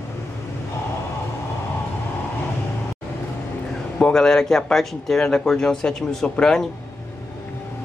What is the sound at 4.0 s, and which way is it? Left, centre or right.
Speech, centre.